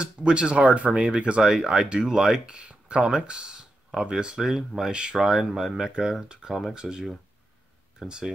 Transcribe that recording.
Which is hard for me because I do like comics, obviously. My shrine, my mecca to comics, as you can see.